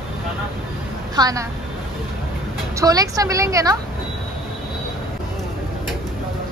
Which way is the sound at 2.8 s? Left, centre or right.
Centre.